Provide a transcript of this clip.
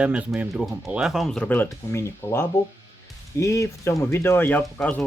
Ми з моїм другом Олегом зробили таку міні-колабу. І в цьому відео я показував.